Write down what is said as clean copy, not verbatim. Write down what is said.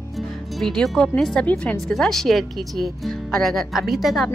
video को अपने सभी फ्रेंड्स के साथ शेयर कीजिए और अगर अभी तक आपने